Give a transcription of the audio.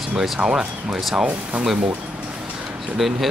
16 này, 16 tháng 11 sẽ đến hết.